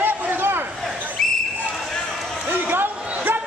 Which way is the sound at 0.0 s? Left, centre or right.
Right.